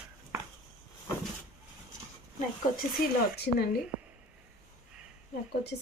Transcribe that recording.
Neck వచ్చేసి ఇలా వచ్చిందండి. నెక్ వచ్చేసి.